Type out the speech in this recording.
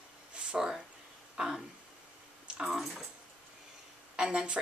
for on. And then for